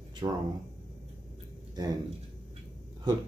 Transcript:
Drone and hooked.